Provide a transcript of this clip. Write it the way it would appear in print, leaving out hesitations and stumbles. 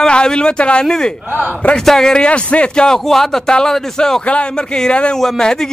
Haabiil ma taqaanide, rag taageerayaasha sayidka ah kuwa hadda taallada dhisay oo kale ay markay yidhahdeen waa Mahdigii.